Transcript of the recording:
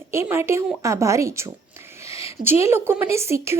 એ માટે હું આભારી છું. જે લોકો મને શીખવે.